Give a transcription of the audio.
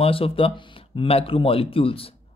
Mass of the macromolecules.